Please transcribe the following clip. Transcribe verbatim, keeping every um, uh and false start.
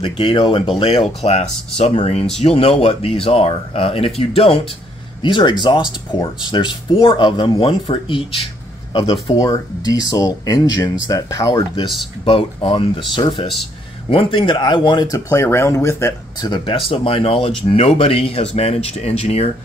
The Gato and Balao class submarines, you'll know what these are. Uh, and if you don't, these are exhaust ports. There's four of them, one for each of the four diesel engines that powered this boat on the surface. One thing that I wanted to play around with that, to the best of my knowledge, nobody has managed to engineer.